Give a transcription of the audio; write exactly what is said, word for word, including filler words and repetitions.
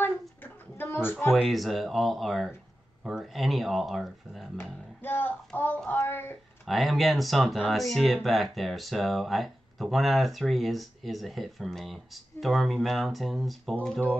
The, the most Rayquaza alt art, or any alt art for that matter. The all art. I am getting something. I see it back there. So I the one out of three is, is a hit for me. Stormy Mountains, Boldore.